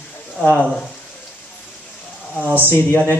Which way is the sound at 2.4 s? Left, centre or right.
Right.